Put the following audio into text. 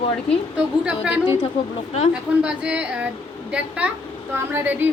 আর কি। তো good afternoon, দেখতেই থাকো ব্লগটা। এখন বাজে 1:30। তো আমরা রেডি।